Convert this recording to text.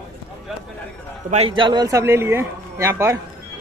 तो भाई जल वल सब ले लिए यहाँ पर।